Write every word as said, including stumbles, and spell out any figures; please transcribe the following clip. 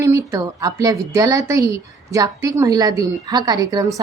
निमित्त आपल्या विद्यालयातही जागतिक महिला दिन हा कार्यक्रम.